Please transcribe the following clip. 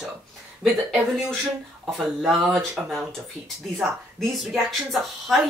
With the evolution of a large amount of heat. These reactions are highly